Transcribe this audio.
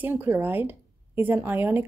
Potassium chloride is an ionic.